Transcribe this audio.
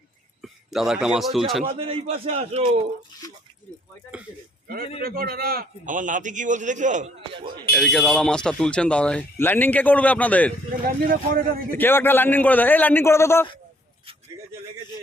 দাদা একটা মাছ তুলছেন। আমার নাতি কি বলছে দেখছো? এদিকে দাদা মাছটা তুলছেন। দাদা ল্যান্ডিং কে করবে আপনাদের? কেউ একটা ল্যান্ডিং করে দেয়। এই ল্যান্ডিং করে দাও তো।